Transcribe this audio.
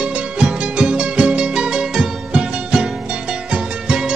(no speech)